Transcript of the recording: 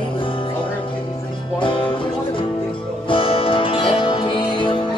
Let me.